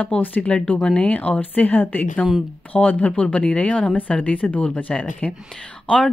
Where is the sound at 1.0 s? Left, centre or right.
Left.